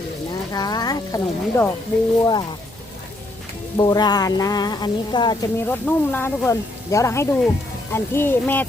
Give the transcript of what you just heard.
นะคะ ขนมดอกบัว โบราณนะ อันนี้ก็จะมีรสนุ่มนะทุกคน เดี๋ยวเราให้ดูอันที่แม่